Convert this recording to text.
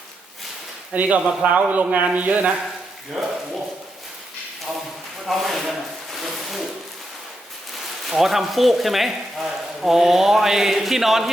อันนี้ก็มะพร้าวโรงงานมีเยอะนะ เยอะโอ้ ทำไม่เหมือนกันอ่ะยกคู่ อ๋อทำฟูกใช่ไหม ใช่ อ๋อไอที่นอนที่